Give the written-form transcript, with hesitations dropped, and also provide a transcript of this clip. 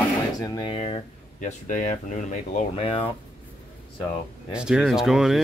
Legs in there. Yesterday afternoon, I made the lower mount. So yeah, steering's going in.